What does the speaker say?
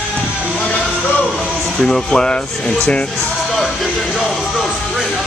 Female class, intense.